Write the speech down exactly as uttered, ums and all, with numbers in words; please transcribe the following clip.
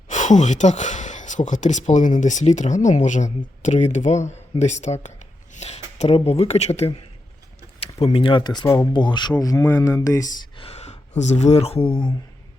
Фу, і так, сколько, три з половиною десь літра, ну, може, три і два, десь так. Треба викачати, поміняти. Слава Богу, що в мене десь зверху.